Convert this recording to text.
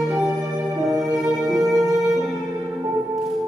(no speech)